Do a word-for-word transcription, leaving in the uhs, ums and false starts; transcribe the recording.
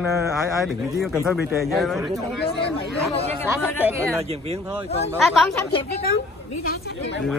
Ai ai đứng chứ cần phải bị trễ chứ đấy. Là diễn viên thôi, còn đâu. À, con sắp xếp đi con. Đi ra sắp xếp.